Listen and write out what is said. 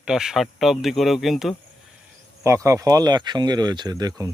60টা অবধি করেও কিন্তু পাকা ফল একসঙ্গে রয়েছে। দেখুন।